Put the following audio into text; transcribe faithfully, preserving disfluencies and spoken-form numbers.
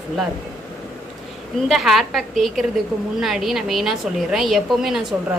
ஃபுல்லாக இருக்கும். இந்த ஹேர் பேக் தேய்க்கிறதுக்கு முன்னாடி நான் மெயினாக சொல்லிடுறேன், எப்போவுமே நான் சொல்கிறது.